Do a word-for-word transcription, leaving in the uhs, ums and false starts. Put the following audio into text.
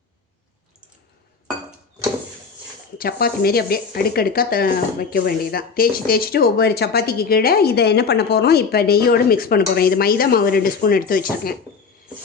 சப்பாத்தி மாரி அப்படியே அடுக்கடுக்காக த வைக்க வேண்டியதுதான். தேய்ச்சி தேய்ச்சிட்டு ஒவ்வொரு சப்பாத்திக்கு கீழே இதை என்ன பண்ண போகிறோம், இப்போ நெய்யோடு மிக்ஸ் பண்ண போகிறோம். இது மைதா மாவு ரெண்டு ஸ்பூன் எடுத்து வச்சுருக்கேன்.